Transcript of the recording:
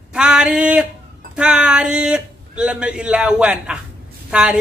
Taariikh lama ilaawaan ah.